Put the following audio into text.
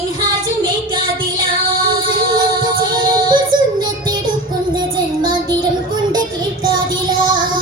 ഹാജുമേ കാതിലാ. ജന്നത്ത് ചേരുമ്പോൾ സുന്നത്തെടുക്കുന്ന ജന്മാന്തിരം കൊണ്ട് കേൾക്കാതില.